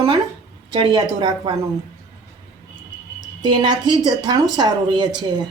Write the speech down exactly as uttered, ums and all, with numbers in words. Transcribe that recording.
પ્રમાણ ચડિયાતું રાખવાનું, તેનાથી જ અથાણું સારું રહે છે.